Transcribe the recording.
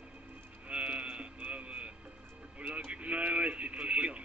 Ah, ouais. On l'a vu que Ouais, c'est très chiant.